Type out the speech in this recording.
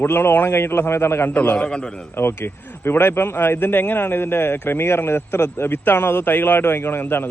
കൂടുതൽ നമ്മൾ ഓണം കഴിഞ്ഞിട്ടുള്ള സമയത്താണ് കണ്ടുള്ളത്. കണ്ടുവരുന്നത്. ഓക്കെ. ഇവിടെ ഇപ്പം ഇതിന്റെ എങ്ങനെയാണ് ഇതിന്റെ ക്രമീകരണം? ഇത് എത്ര വിത്താണോ അതോ തൈകളായിട്ട് വാങ്ങിക്കണോ, എന്താണ്?